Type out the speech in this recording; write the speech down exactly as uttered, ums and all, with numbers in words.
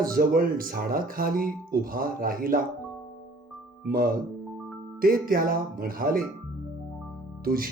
जवळ झाडाखाली उभा राहिला. मग ते त्याला म्हणाले, तुझी.